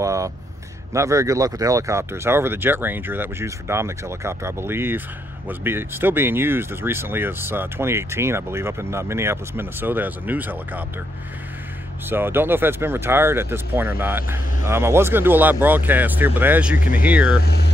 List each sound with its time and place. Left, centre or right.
0.0 s a sound: centre
0.9 s speech: centre
12.1 s speech: centre
16.7 s speech: left
17.0 s speech: centre